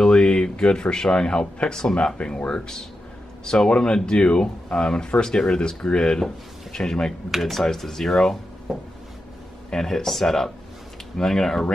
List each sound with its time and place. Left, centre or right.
0.0 s speech: left
2.1 s speech: left; by 8.4 s centre
8.7 s a sound: centre
9.7 s speech: centre